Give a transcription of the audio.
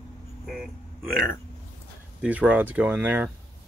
There. These rods go in there.